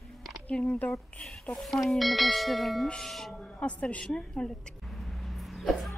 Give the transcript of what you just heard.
24.90 25 liraymış. Astar işini hallettik.